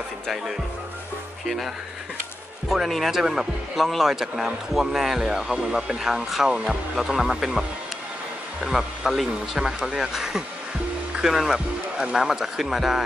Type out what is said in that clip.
ตัดสินใจเลย โอเคนะ คนอันนี้น่าจะเป็นแบบร่องรอยจากน้ำท่วมแน่เลยอ่ะเขาเหมือนแบบเป็นทางเข้าเงี้ยแล้วตรงนั้นมันเป็นแบบตลิ่งใช่ไหมเขาเรียก คือมันแบบน้ำอาจจะขึ้นมาได้